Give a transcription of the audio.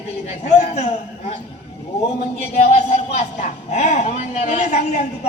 होय तर. हा? हो म्हणजे देवासारखं असता. हा? समजलं ना? कोणी सांगले तुका?